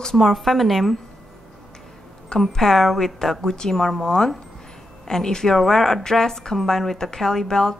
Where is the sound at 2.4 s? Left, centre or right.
Centre.